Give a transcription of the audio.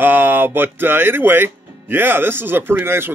But anyway, yeah, this is a pretty nice one.